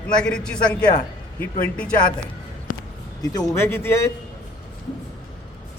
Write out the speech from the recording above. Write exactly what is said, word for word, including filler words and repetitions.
रत्नागिरीची संख्या ही ट्वेंटीच्या आत आहे. तिथे उभे किती आहेत?